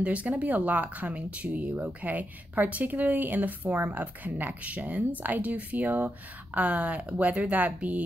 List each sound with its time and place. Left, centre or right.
0.0 s speech: centre